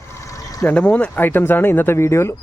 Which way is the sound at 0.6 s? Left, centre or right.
Centre.